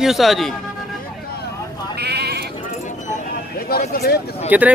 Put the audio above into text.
जी उस्ताद जी, कितने?